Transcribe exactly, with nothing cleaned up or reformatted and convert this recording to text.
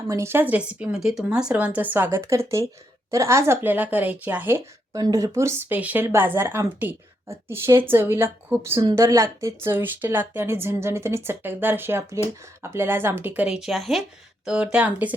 मनीषाच रेसिपीमध्ये तुम्हा सर्वांचं स्वागत करते. तर आज आपल्याला करायची आहे पंढरपूर स्पेशल बाजार आमटी. अतिशय चवीला खूप सुंदर लागते, चविष्ट लागते आणि झणझणीत आणि चटकदार अशी आपली आपल्याला आज आमटी करायची आहे. तर त्या आमटीसाठी.